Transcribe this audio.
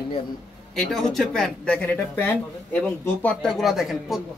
এটা হচ্ছে প্যান্ট, দেখেন এটা প্যান্ট এবং দোপাট্টা গুলা দেখেন।